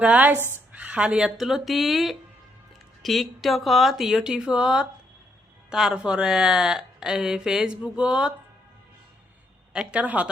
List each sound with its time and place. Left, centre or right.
0.0 s speech: right
9.7 s speech: centre